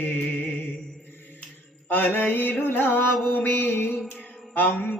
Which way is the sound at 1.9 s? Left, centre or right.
Left.